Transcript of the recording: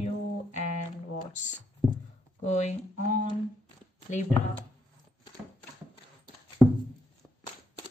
You and what's going on, Libra.